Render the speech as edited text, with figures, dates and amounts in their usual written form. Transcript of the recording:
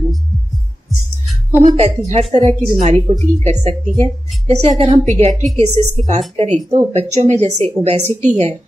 Homeopathy हर तरह की बीमारी को डील कर सकती है। जैसे अगर हम पीडियाट्रिक केसेस की बात करें तो बच्चों में जैसे ओबेसिटी है।